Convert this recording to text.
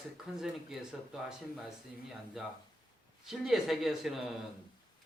큰 스님께서 또 하신 말씀이 앉아 진리의 세계에서는.